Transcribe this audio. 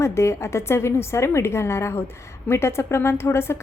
मध्ये आता चवीनुसार मीठ घालणार आहोत. मिठाचं प्रमाण थोडंसं.